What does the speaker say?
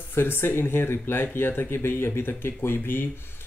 फिर से इन्हें रिप्लाई किया था कि भाई अभी तक के कोई भी